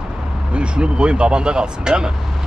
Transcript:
Önce şunu bir koyayım, tabanda kalsın değil mi?